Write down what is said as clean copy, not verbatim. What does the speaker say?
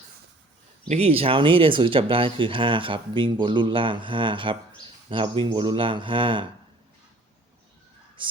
นิกกี้เช้านี้เด่นสุดที่จับได้คือ 5 ครับ วิ่งบนรุ่นล่าง 5 ครับนะครับ วิ่งบนรุ่นล่าง 5